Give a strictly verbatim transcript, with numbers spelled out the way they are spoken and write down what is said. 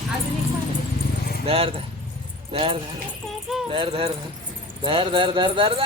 धर धर धर धर धर धर धर धर धर धर.